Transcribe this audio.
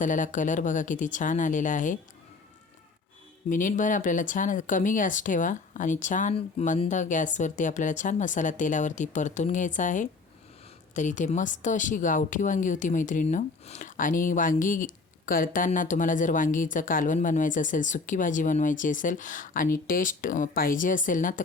मसाल्याला colour बघा किती छान आलेला आहे. मिनिटभर आपल्याला छान कमी गॅस ठेवा आणि छान मंद गॅसवरती आपल्याला छान मसाला तेलावरती परतून घ्यायचा आहे. तर इथे मस्त अशी गावठी वांगी होती मैत्रिणींनो. आणि वांगी करताना तुम्हाला जर वांगीचं कालवण बनवायचं असेल, सुकी भाजी बनवायची असेल आणि टेस्ट पाहिजे असेल ना, तर.